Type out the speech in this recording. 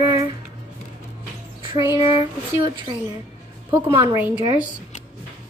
Trainer. Let's see what trainer. Pokemon Rangers.